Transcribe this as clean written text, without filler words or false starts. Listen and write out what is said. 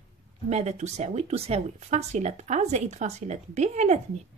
ماذا تساوي؟ تساوي فاصلة A زائد فاصلة B على 2.